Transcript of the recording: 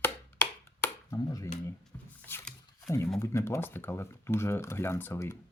А може і ні. Та ні, мабуть, не пластик, але дуже глянцевий.